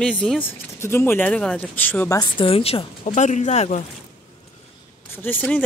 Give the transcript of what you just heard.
Mesinhas, aqui tá tudo molhado, galera. Choveu bastante, ó. Olha o barulho da água, ó. Só pra vocês terem ideia.